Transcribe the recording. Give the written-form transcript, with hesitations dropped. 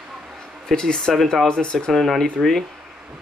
57,693.